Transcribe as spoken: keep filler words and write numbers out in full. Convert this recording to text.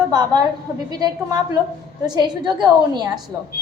বাবার বিপিটা একটু মাপলো, তো সেই সুযোগে ও নিয়ে আসলো।